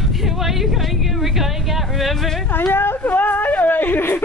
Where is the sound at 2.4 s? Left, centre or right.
Left.